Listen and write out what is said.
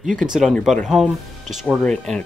You can sit on your butt at home, just order it and it